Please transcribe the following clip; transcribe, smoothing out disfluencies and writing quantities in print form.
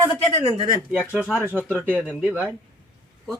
হাজার টিয়া দেন, দেন, দেন। 117.5 টিয়া দেন দি ভাই। কত?